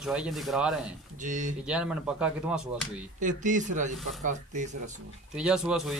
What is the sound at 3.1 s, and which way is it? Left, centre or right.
Speech, right.